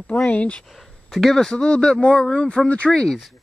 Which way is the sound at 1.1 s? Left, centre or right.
Centre.